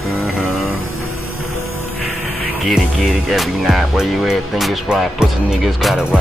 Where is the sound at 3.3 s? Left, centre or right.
Centre.